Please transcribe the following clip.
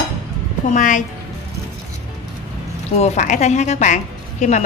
Phô mai vừa phải thôi ha các bạn. Khi mà